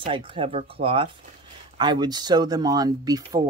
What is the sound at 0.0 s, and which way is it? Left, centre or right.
Speech, centre.